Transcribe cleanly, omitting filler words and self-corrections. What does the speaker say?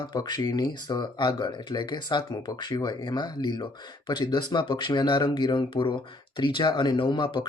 પક્ષીની આગળ, એટલે કે સાતમું પક્ષી હોય એમાં લીલો. પછી 10મા પક્ષીમાં નારંગી રંગ પૂરો. ત્રીજા અને નવમા પક્ષી.